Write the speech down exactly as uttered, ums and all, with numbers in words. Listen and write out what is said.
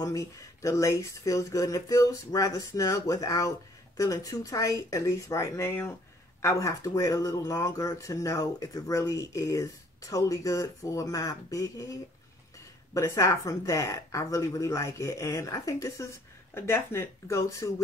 Me. The lace feels good, and it feels rather snug without feeling too tight, at least right now. I will have to wear it a little longer to know if it really is totally good for my big head. But aside from that, I really, really like it. And I think this is a definite go-to.